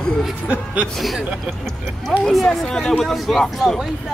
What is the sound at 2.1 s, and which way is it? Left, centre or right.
Speech, centre.